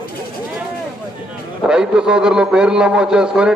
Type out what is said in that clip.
రైతు సోదరులు పేర్లు నమోదు చేసుకొని.